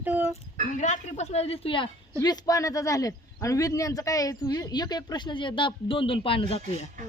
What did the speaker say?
तू? मग रात्रीपासून दिसतो या 20 पानाचा झालेत आणि विज्ञानचं काय आहे, तू एक एक प्रश्न जे 2-2 पानं जातो या.